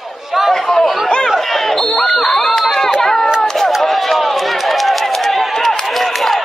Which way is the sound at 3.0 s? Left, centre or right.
Centre.